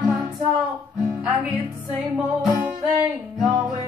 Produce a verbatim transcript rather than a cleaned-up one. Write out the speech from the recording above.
I talk, I get the same old thing. Always.